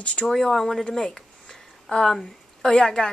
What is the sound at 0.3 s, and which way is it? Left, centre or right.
Speech, centre.